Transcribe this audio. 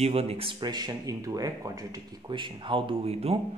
Given expression into a quadratic equation. How do we do?